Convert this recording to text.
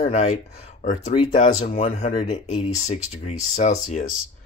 Fahrenheit or 3,186 degrees Celsius.